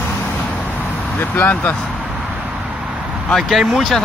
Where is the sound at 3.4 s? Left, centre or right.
Centre.